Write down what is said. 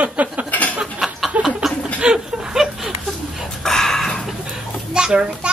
Sir.